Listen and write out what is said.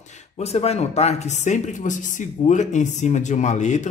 Você vai notar que sempre que você segura em cima de uma letra,